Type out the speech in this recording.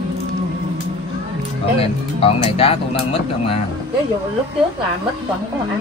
Còn này cá tôi ăn mít không à. Ví dụ lúc trước là mít còn không có ăn.